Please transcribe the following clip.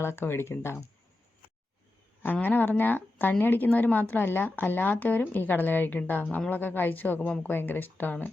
മേടിക്കണ്ട. അങ്ങനെ പറഞ്ഞാൽ തണ്ണി അടിക്കുന്നവർ മാത്രമല്ല, അല്ലാത്തവരും ഈ കടല കഴിക്കണ്ട. നമ്മളൊക്കെ കഴിച്ചു നോക്കുമ്പോൾ നമുക്ക് ഭയങ്കര ഇഷ്ടമാണ്.